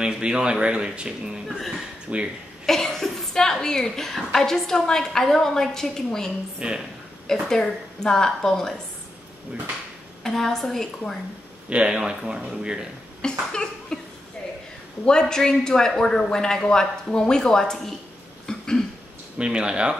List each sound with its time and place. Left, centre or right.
0.0 s speech: centre
2.1 s speech: right
2.6 s a woman's voice: centre
10.2 s a woman's voice: centre
11.7 s speech: centre
13.2 s a sound: centre
15.0 s a woman's voice: centre
18.5 s cough: centre
19.3 s speech: centre